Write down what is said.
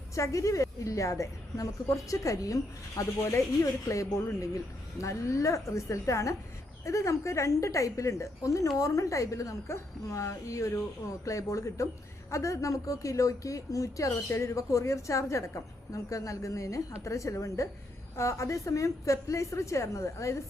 ചകിരി ഇല്ലാതെ നമുക്ക് കുറച്ച് കരിയും അതുപോലെ ഈ ഒരു ക്ലേ ബോൾ ഉണ്ടെങ്കിൽ നല്ല റിസൾട്ടാണ്. ഇത് നമുക്ക് രണ്ട് ടൈപ്പിലുണ്ട്. ഒന്ന് നോർമൽ ടൈപ്പിൽ നമുക്ക് ഈ ഒരു ക്ലേ ബോൾ കിട്ടും. അത് നമുക്ക് കിലോയ്ക്ക് 167 രൂപ കൊറിയർ ചാർജ് അടക്കം നമുക്ക് നൽകുന്നതിന് അത്ര ചിലവുണ്ട്. അതേസമയം ഫെർട്ടിലൈസർ ചേർന്നത്, അതായത്